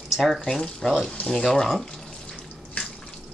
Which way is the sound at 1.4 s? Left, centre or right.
Centre.